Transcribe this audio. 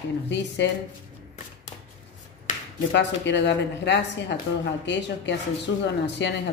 Qué nos dicen. De paso quiero darles las gracias a todos aquellos que hacen sus donaciones a